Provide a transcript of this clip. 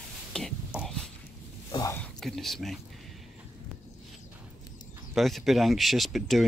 Get off. Oh, goodness me. Both a bit anxious, but doing